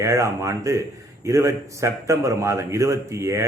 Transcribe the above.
ஆண்டு செப்டம்பர் மாதம் 27.